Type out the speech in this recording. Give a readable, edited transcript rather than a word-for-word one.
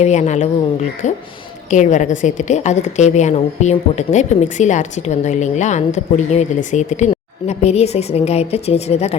தேவையான அளவு உங்களுக்கு கேழ்வரகு சேர்த்துட்டு அதுக்கு தேவையான உப்பையும் போட்டுக்கோங்க. இப்போ மிக்சியில் அரைச்சிட்டு வந்தோம் இல்லைங்களா, அந்த பொடியும் இதில் சேர்த்துட்டு நான் பெரிய சைஸ் வெங்காயத்தை சின்ன சின்னதாக.